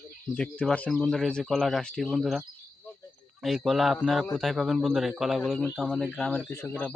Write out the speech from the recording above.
দেখতে পাচ্ছেন বন্ধুরা, এই যে কলা গাছটি বন্ধুরা, এই কলা আপনারা কোথায় পাবেন বন্ধুরা? এই কলাগুলো কিন্তু আমাদের গ্রামের কৃষকেরা।